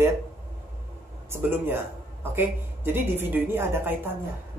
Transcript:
sebelumnya. Oke, jadi di video ini ada kaitannya.